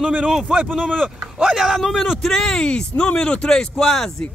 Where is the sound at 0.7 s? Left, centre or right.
Centre.